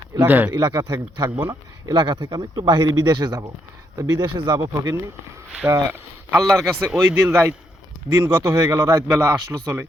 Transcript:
এলাকা থাকবো না, এলাকা থেকে আমি একটু বাহিরে বিদেশে যাব। তা বিদেশে যাব ফকিরনি। তা আল্লাহর কাছে ওই দিন রাত দিন গত হয়ে গেল, রাত বেলা আসলো চলে।